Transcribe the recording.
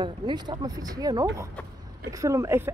Nu staat mijn fiets hier nog. Ik film even.